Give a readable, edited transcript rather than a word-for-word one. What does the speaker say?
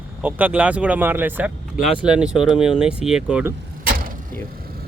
ఒక్క గ్లాస్ కూడా మారలేదు సార్. గ్లాసులన్నీ షోరూమే ఉన్నాయి. CA code.